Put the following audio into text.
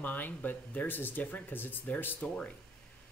Mine, but theirs is different because it's their story.